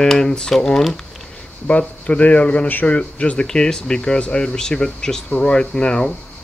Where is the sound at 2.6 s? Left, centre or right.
Left.